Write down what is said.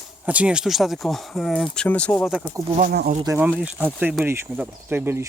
Znaczy nie sztuczna, tylko przemysłowa, taka kupowana. O, tutaj mamy jeszcze, a tutaj byliśmy, dobra, tutaj byliśmy.